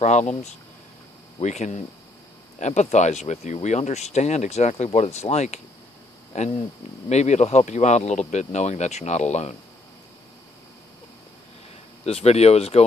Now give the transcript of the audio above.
Problems. We can empathize with you. We understand exactly what it's like, and maybe it'll help you out a little bit knowing that you're not alone. This video is going